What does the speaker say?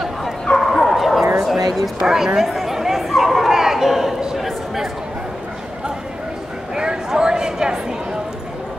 There's Maggie's partner. All right, this is Mischief and Maggie. Where's Jordan and Jesse?